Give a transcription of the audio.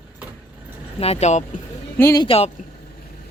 หน้าจอบ นี่นี่จอบ